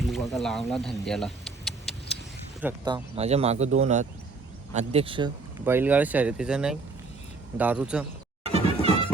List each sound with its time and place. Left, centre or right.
0.0 s a sound: centre
2.6 s speech: centre
8.5 s music: centre